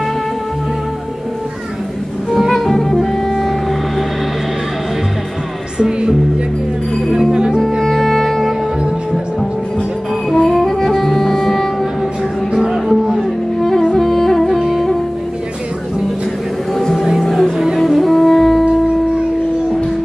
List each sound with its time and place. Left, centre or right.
2.3 s music: centre
5.8 s music: centre
7.8 s music: centre
10.3 s music: centre
12.5 s music: centre
13.6 s music: centre
14.5 s music: centre
16.7 s vehicle: centre
17.2 s music: centre